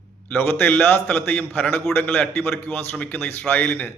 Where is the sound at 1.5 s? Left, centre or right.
Left.